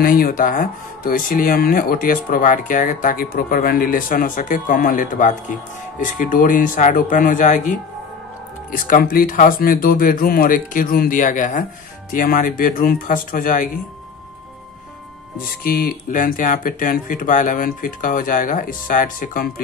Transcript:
नहीं होता है, तो इसीलिए हमने OTS provide किया है ताकि प्रॉपर वेंटिलेशन हो सके common late bath की। इसकी door in side open हो जाएगी। इस कंप्लीट हाउस में 2 बेडरूम और एक किड रूम दिया गया है। तो ये हमारी बेडरूम फर्स्ट हो जाएगी, जिसकी लेंथ यहाँ पे 10 feet by 11 feet का हो जाएगा। इस साइड से कंप्लीट।